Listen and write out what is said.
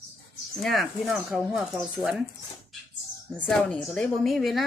ยากพี่น้องเขาหัวเขาสวน มื้อเช้านี่ก็เลยบ่มีเวลา